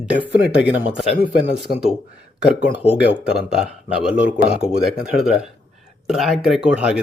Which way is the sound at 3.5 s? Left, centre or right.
Centre.